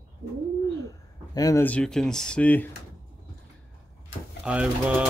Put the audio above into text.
And as you can see, I've